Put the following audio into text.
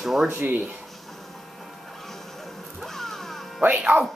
Georgie. Wait, oh!